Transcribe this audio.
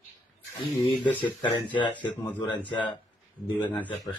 आणि विविध शेतकऱ्यांच्या, शेतमजुरांच्या, दिव्यांगांच्या प्रश्न.